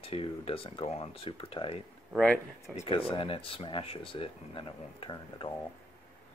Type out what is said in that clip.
Too doesn't go on super tight. Right. Because then it smashes it and then it won't turn at all.